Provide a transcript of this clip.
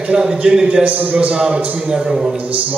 I cannot begin to guess what goes on between everyone as the small.